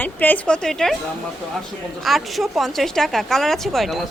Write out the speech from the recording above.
Price কত এটার? দাম মাত্র 850। 850 টাকা। কালার আছে কয়টা?